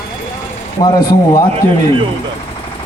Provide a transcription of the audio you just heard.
મારે શું વાત કેવી?